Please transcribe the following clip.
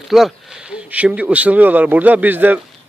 Şimdi ısınıyorlar burada. Biz de